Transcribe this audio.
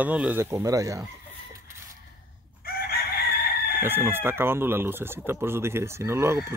Dándoles de comer allá. Ya se nos está acabando la lucecita, por eso dije, si no lo hago, pues.